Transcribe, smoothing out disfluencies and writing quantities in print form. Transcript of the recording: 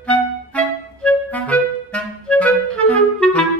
(no speech)